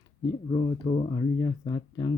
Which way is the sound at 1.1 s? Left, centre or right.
Centre.